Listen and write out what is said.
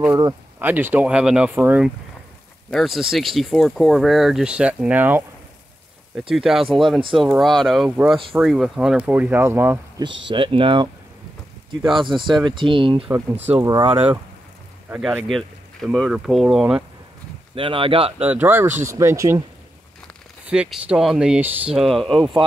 Converter. I just don't have enough room. There's the 64 Corvair just setting out. The 2011 Silverado, rust free with 140,000 miles, just setting out. 2017 fucking Silverado. I gotta get the motor pulled on it. Then I got the driver suspension fixed on this 05.